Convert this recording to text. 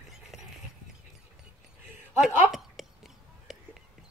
Hold op!